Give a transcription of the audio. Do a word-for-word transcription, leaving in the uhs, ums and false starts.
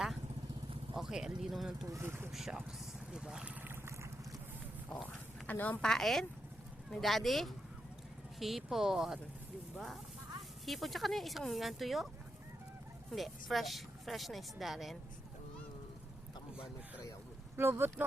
Okay, ang linaw ng tubig ko. Shucks, di ba? Oh, ano ang pain ni Daddy? Hipon, di ba? Hipon, tsaka na yung isang yan, tuyo? Hindi, fresh, fresh na isda rin. Ang tamba ng trayaw mo. Lobot no.